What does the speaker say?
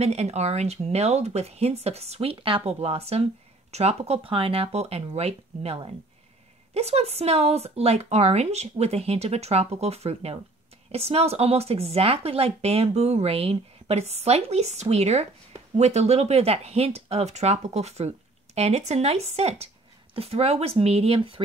And orange meld with hints of sweet apple blossom, tropical pineapple, and ripe melon. This one smells like orange with a hint of a tropical fruit note. It smells almost exactly like Bamboo Rain, but it's slightly sweeter with a little bit of that hint of tropical fruit. And it's a nice scent. The throw was medium,